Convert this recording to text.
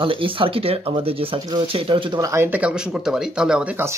তাহলে এই সার্কিটের আমাদের যে সার্কিট রয়েছে এটা যদি আমরা আইএনটা ক্যালকুলেশন করতে পারি তাহলে আমাদের কাজ।